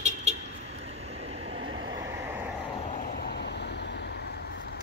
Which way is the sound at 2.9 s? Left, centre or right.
Left.